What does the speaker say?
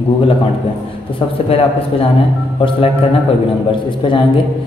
Google account पे। तो सबसे पहले आपको इस पर जाना है और सेलेक्ट करना है कोई भी नंबर। इस पर जाएंगे।